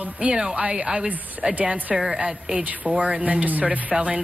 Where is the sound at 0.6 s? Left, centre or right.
Right.